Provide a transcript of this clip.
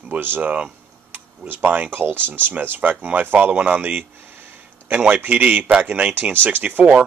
Was buying Colts and Smiths. In fact, when my father went on the NYPD back in 1964,